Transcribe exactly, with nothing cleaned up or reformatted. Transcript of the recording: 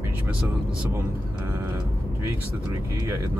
Mieliśmy ze sobą dwie X T trójki, ja jedną.